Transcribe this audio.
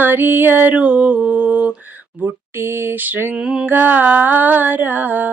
ನಾರಿಯರು ಬುಟ್ಟಿ ಶೃಂಗಾರ.